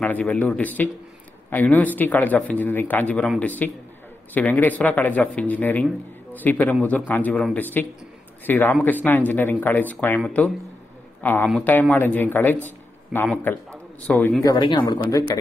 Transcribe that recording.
Technology Vellore district, University College of Engineering Kanchipuram district, Sri Venkateswara College of Engineering Sriperumbudur Kanchipuram district, Sri Ramakrishna Engineering College Coimbatore, Muthayammal Engineering College Namakkal. So இங்கே வரைக்கும் நம்மளுக்கு வந்து.